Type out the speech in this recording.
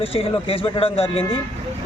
స్టేషన్లో కేసు పెట్టడం జరిగింది.